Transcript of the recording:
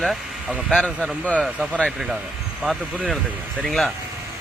அவங்க பேரண்ட்ஸாக ரொம்ப சஃபர் ஆகிட்டு இருக்காங்க. பார்த்து புரிஞ்சு நடத்துங்க, சரிங்களா?